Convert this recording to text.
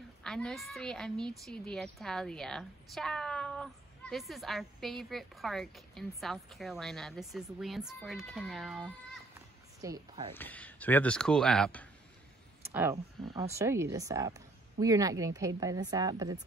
Ai nostri amici di Italia. Ciao! This is our favorite park in South Carolina. This is Landsford Canal State Park. So we have this cool app. Oh, I'll show you this app. We are not getting paid by this app, but it's